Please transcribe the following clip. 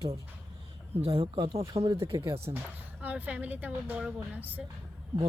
যাই হোক, তোমার ফ্যামিলিতে কে কে আছেন? আমার ফ্যামিলিতে আমার বড় বোন আছে। বড়।